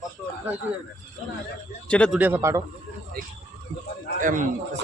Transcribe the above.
Chete dudi asa pato. Em.